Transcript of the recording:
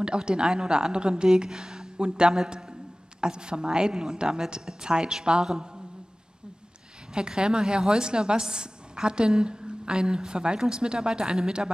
Und auch den einen oder anderen Weg und damit also vermeiden und damit Zeit sparen. Herr Krämer, Herr Häusler, was hat denn ein Verwaltungsmitarbeiter, eine Mitarbeiterin